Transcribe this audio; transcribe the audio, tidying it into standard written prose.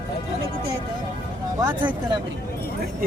आणि किती आहेत? पाच आहेत का लांबरी?